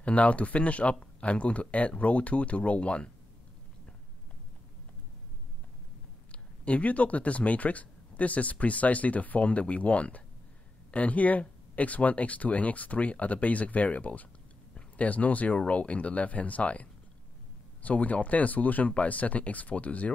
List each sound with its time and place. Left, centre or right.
0.0 s speech: left
6.3 s speech: left
17.8 s speech: left